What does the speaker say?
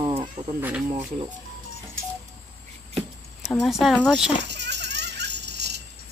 Có con đồng mò cái lộ. Thằng mà sao nó vô cha.